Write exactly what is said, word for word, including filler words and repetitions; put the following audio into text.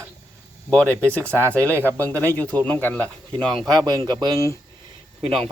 บ่ได้ไปศึกษาใส่เลยครับเบิ่งแต่ใน YouTube นำกันล่ะพี่น้องพาเบิ่งกับเบิ่ง พี่น้อง